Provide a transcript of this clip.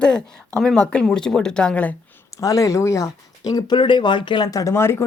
அம்மை மக்கள் முடிச்சு போட்டுட்டாங்களே. ஹல்லேலூயா. எங்கள் பிள்ளையுடைய வாழ்க்கையெல்லாம் தடுமாறி.